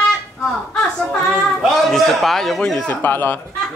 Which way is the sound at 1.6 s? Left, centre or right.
Centre.